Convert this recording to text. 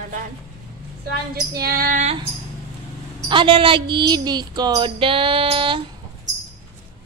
Dan selanjutnya ada lagi di kode.